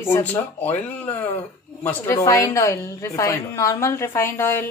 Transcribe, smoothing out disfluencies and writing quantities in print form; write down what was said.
कौन सा oil? Mustard refined oil, normal refined oil.